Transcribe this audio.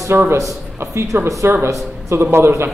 Service, a feature of a service, so the mother's not.